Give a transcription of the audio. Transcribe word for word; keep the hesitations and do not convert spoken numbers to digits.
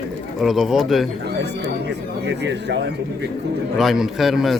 Rodowody. Raymond Hermes.